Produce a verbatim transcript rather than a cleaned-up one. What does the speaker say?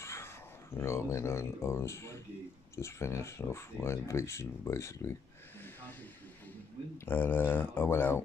You know what I mean? I, I was just finished off my eviction, basically. And uh, I went out.